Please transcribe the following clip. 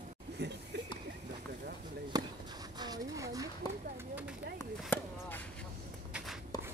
Dat is raar leven. Oh jongen, nu komt hij weer met jij.